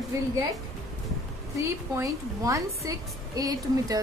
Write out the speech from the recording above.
We'll get 3.168 meters.